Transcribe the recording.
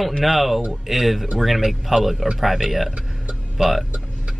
Don't know if we're gonna make public or private yet, but.